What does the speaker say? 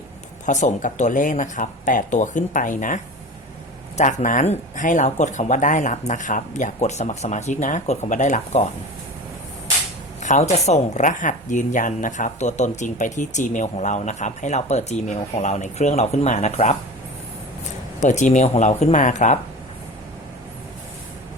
ผสมกับตัวเลขนะครับ 8 ตัวขึ้นไปนะ จากนั้นให้เรากดคำว่าได้รับนะครับ อย่ากดสมัครสมาชิกนะ กดคำว่าได้รับก่อน เขาจะส่งรหัสยืนยันนะครับ ตัวตนจริงไปที่ Gmail ของเรานะครับ ให้เราเปิด Gmail ของเราในเครื่องเราขึ้นมานะครับ เปิด Gmail ของเราขึ้นมาครับ